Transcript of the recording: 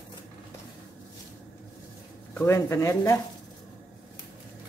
كوبين فانيلا.